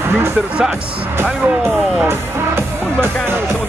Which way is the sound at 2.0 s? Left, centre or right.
Right.